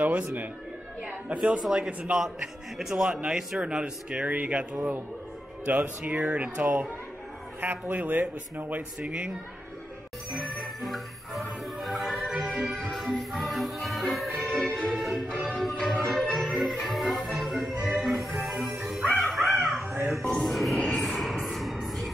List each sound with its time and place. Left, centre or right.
0.0 s speech: right
1.3 s speech: centre
2.4 s speech: centre
5.7 s speech: right
10.3 s music: centre